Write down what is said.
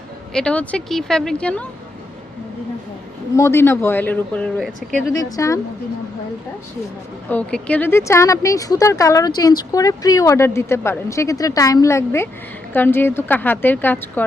এটা হচ্ছে কি ফ্যাব্রিক যেন? মদিনা ভয়েলের উপরে রয়েছে। কেউ যদি চান মদিনা ভয়েলটা সেই। ওকে, কেউ যদি চান আপনি সুতার কালারও চেঞ্জ করে প্রি অর্ডার দিতে পারেন। সেক্ষেত্রে টাইম লাগবে, কারণ যেহেতু হাতের কাজ করা।